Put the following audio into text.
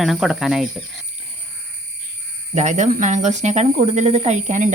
വേണം കൊടുക്കാനായിട്ട്. അതായത് മാംഗോസിനേക്കാളും കൂടുതൽ ഇത് കഴിക്കാനുണ്ട്.